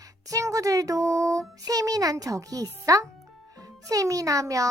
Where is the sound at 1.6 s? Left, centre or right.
Right.